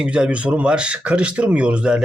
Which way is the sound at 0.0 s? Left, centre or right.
Right.